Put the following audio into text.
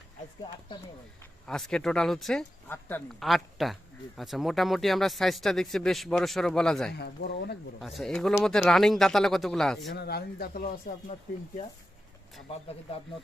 আজকে 8টা নিয়ে ভাই। আজকে টোটাল হচ্ছে 8টা নিয়ে। 8টা। আচ্ছা, মোটামুটি আমরা সাইজটা দেখছি বেশ বড় সড়ো বলা যায়। হ্যাঁ, বড়, অনেক বড়। আচ্ছা, এগুলোর মধ্যে রানিং দাঁতালে কতগুলো আছে? এখানে রানিং দাঁতালো আছে আপনার 3টা, আর বাদ বাকি দাঁত।